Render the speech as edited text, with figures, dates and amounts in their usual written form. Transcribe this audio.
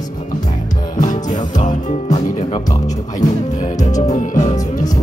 เขาต้องการเบอร์เที่ยวก่อนตอนนี้เดินรอบเกาะช่วยพยุงเธอเดินจูงมือส่วนจะ